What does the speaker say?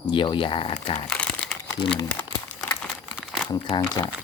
เยียวยาอากาศ ที่มัน ค่อนข้างจะ